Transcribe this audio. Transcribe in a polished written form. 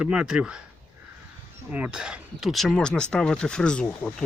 От. Тут ще можна ставити фрезу. От.